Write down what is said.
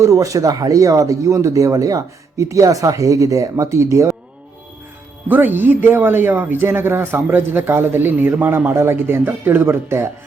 ವರ್ಷದ ಹಳೆಯವಾದ ಈ ಒಂದು ದೇವಾಲಯ ಇತಿಹಾಸ ಹೇಗಿದೆ ಮತ್ತು ಈ ಗುರು, ಈ ದೇವಾಲಯ ವಿಜಯನಗರ ಸಾಮ್ರಾಜ್ಯದ ಕಾಲದಲ್ಲಿ ನಿರ್ಮಾಣ ಮಾಡಲಾಗಿದೆ ಅಂತ ತಿಳಿದು ಬರುತ್ತೆ.